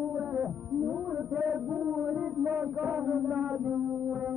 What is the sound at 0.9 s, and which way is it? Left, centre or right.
Speech, centre.